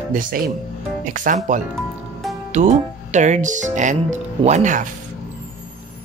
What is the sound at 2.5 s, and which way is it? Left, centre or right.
Speech, right.